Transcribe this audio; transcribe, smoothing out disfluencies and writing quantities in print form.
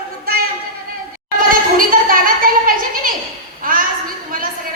मुद्दा आहे आमच्या मध्ये थोडी तर दानात द्यायला पाहिजे की नाही? आज मी तुम्हाला सगळ्यांना.